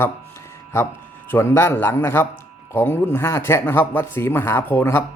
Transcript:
ครับ ส่วนด้านหลังนะครับของรุ่น5แชะนะครับ วัดศรีมหาโพธิ์นะครับ